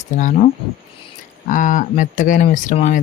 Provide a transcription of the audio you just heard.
ఆ మెత్తగైన మిశ్రమం.